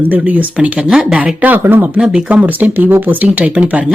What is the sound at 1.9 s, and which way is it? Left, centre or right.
Speech, centre.